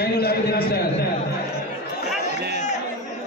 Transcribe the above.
Zainul Abedin sir.